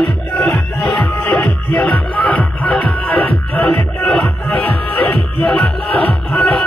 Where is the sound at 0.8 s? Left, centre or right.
Centre.